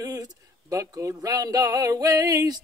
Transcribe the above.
Buckled round our waist.